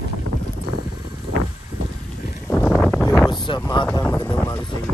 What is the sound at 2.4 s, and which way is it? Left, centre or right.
Wind, centre.